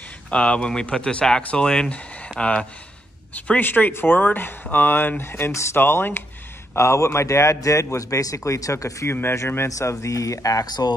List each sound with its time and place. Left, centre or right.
0.3 s a man's voice: centre; by 9.1 s left
9.1 s speech: left
9.7 s a man's voice: left